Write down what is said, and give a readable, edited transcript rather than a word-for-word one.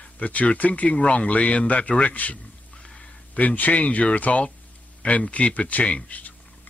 that you're thinking wrongly in that direction. Then change your thought and keep it changed.